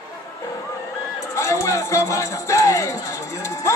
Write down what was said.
I welcome on stage.